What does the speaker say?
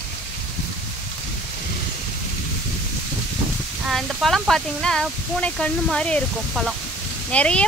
இந்த பழம் பார்த்தீங்கன்னா பூனை கண்ணு மாதிரி இருக்கும் பழம். நிறைய.